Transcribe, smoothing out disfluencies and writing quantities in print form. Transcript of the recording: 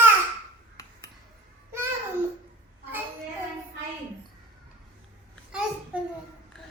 नाही मम्मा.